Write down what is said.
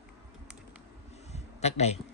Tắt đèn.